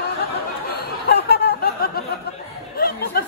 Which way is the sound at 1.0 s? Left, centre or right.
Left.